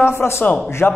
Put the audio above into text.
Uma fração, já